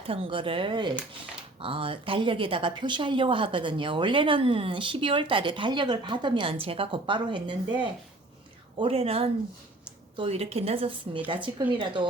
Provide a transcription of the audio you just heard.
같은 거를 달력에다가 표시하려고 하거든요. 원래는 12월 달에 달력을 받으면 제가 곧바로 했는데 올해는 또 이렇게 늦었습니다. 지금이라도.